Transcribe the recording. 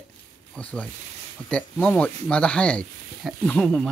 お座り。お手。もも、まだ早い。もも。